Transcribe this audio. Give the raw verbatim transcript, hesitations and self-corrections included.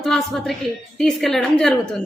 ఆసుపత్రికి తీసుకెళ్లడం జరుగుతుంది.